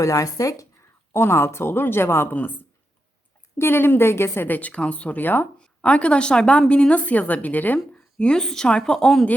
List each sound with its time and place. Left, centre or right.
0.0 s speech: left
1.1 s a woman's voice: left
3.6 s a woman's voice: left
5.8 s a woman's voice: centre
8.2 s a woman's voice: centre